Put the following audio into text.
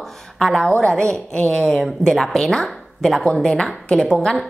a la hora de la pena, de la condena que le pongan.